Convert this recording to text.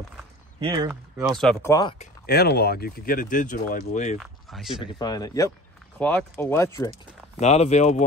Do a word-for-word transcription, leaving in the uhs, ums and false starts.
Here, we also have a clock. Analog. You could get a digital, I believe. See I see. If we can find it. Yep. Clock electric. Not available.